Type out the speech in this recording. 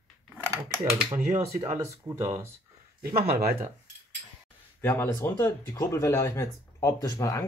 Okay, also von hier aus sieht alles gut aus. Ich mach mal weiter. Wir haben alles runter. Die Kurbelwelle habe ich mir jetzt optisch mal angeschaut.